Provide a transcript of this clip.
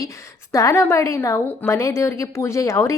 ಸ್ನಾನ ಮಾಡಿ ನಾವು ಮನೆ ದೇವರಿಗೆ ಪೂಜೆ ಯಾವ ರೀತಿ.